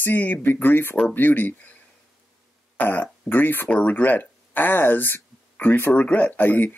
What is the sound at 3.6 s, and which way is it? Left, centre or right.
Speech, left.